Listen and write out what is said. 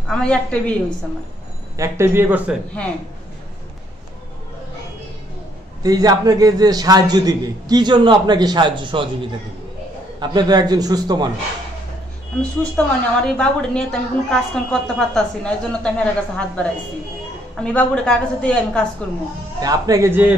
আমার একটা বিয়ে হয়েছে আমার। একটা বিয়ে করছেন? হ্যাঁ। তো এই যে আপনাকে যে সাহায্য দিবে, কি জন্য আপনাকে সাহায্য সহযোগিতা দিবে? আপনি তো একজন সুস্থ মানুষ। আমি সুস্থ মানে আমার এই বাবুরে নিয়ে তো আমি কোনো কাজ কাম করতে পারতাছি না, এই জন্য তো আমি এর কাছে হাত বাড়াইছি। আমি বাবুরে কার কাছে দিয়ে আমি কাজ করবো? তা আপনাকে যে